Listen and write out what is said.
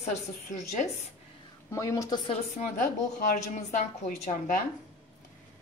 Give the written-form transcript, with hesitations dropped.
Sarısı süreceğiz. Ama yumurta sarısına da bu harcımızdan koyacağım ben.